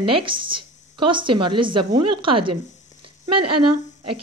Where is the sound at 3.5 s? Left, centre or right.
Right.